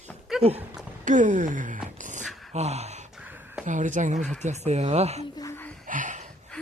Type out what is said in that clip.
오, 끝. 아, 자, 우리 짱이 너무 잘 뛰었어요.